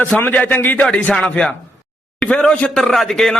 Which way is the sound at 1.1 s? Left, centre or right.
Centre.